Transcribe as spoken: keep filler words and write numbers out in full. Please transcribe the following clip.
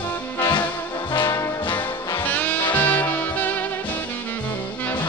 (no speech)